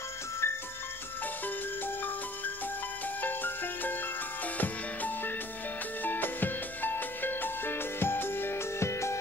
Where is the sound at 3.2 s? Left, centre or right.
Left.